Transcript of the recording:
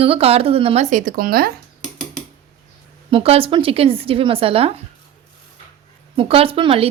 உங்கள் காரத்துக்கு தகுந்த மாதிரி சேர்த்துக்கோங்க. 3/4 spoon chicken 65 masala, 3/4 spoon மல்லி.